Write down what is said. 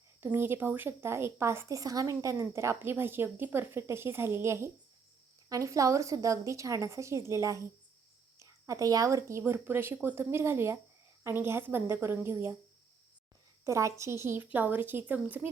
तुम्ही इथे पाहू शकता, एक 5 ते 6 मिनिटांनंतर आपली भाजी अगदी परफेक्ट अशी झालेली आहे आणि फ्लॉवरसुद्धा अगदी छान असा शिजलेला आहे. आता यावरती भरपूर अशी कोथिंबीर घालूया आणि गॅस बंद करून घेऊया. तर आजची ही फ्लॉवरची चमचमीत.